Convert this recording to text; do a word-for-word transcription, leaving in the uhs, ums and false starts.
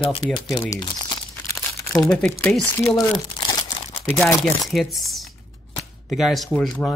Philadelphia Phillies. Prolific base stealer. The guy gets hits. The guy scores runs.